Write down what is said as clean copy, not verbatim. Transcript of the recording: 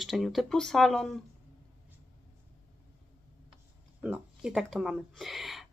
Pomieszczeniu typu salon. No i tak to mamy.